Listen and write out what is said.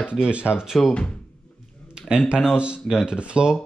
To do is have two end panels going to the floor.